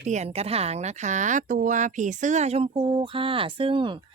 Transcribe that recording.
เปลี่ยนกระถางนะคะ ตัวผีเสื้อชมพูค่ะ ซึ่ง